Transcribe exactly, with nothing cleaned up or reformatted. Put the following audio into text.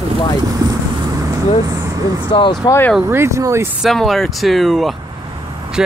Light. So this install is probably originally similar to